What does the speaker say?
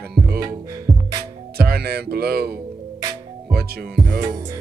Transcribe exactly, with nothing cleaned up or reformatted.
Avenue. Turning blue, what you know.